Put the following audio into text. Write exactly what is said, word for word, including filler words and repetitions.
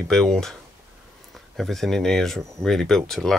Build. Everything in here is really built to last.